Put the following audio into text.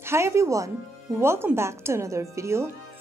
Hi everyone, welcome back to another video.